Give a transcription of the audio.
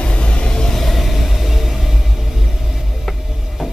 (no speech)